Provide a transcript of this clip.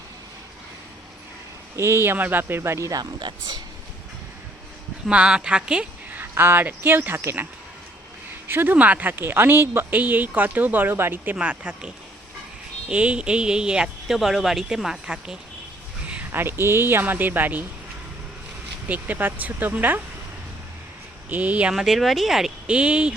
এই আমার বাপের বাড়ির আম গাছ। মা থাকে, আর কেউ থাকে না, শুধু মা থাকে। অনেক এই এই কত বড় বাড়িতে মা থাকে, এই এই এই এত বড় বাড়িতে মা থাকে। আর এই আমাদের বাড়ি, দেখতে পাচ্ছ তোমরা, এই আমাদের বাড়ি। আর এই।